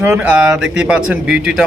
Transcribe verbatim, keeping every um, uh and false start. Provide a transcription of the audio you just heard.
আর দেখতেই পাচ্ছেন বিউটিটা।